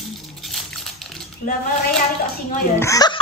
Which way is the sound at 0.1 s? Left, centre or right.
Centre.